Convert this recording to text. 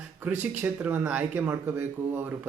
ಕೃಷಿ ಕ್ಷೇತ್ರವನ್ನು ಆಯ್ಕೆ ಮಾಡ್ಕೋಬೇಕು ಅವರು.